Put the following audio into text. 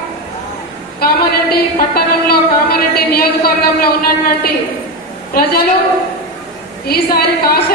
కామారెడ్డి పట్టణంలో, కామారెడ్డి నియోజకవర్గంలో ఉన్నటువంటి ప్రజలు ఈసారి.